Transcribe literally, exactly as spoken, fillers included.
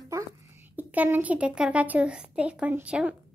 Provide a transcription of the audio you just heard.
ఇక్కడ నుంచి దగ్గరగా చూస్తే కొంచెం.